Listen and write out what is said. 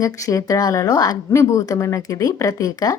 క్షేత్రాలలో అగ్నిభూతమునకిది ప్రతీక.